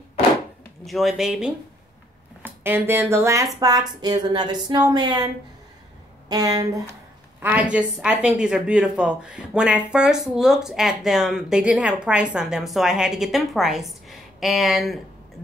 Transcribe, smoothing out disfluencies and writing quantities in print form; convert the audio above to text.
Joy Baby. And then the last box is another snowman. And I think these are beautiful. When I first looked at them, they didn't have a price on them, so I had to get them priced. And